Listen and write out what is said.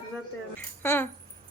जाते. हा.